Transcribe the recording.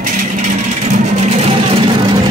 (no speech)